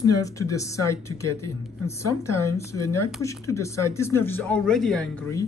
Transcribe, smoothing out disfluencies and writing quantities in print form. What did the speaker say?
Nerve to the side to get in. And sometimes when I push it to the side, this nerve is already angry.